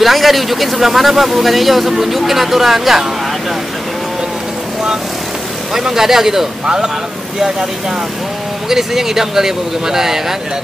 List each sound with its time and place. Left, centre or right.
0.0 s speech: centre
5.7 s speech: centre
6.6 s speech: right
8.6 s speech: centre